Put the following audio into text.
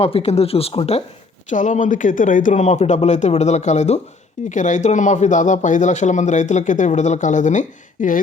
మాఫీ కింద చూసుకుంటే చాలామందికి అయితే రైతు రుణమాఫీ డబ్బులు అయితే విడుదల కాలేదు. ఇక రైతు రుణమాఫీ దాదాపు 5 లక్షల మంది రైతులకైతే విడుదల కాలేదని, ఈ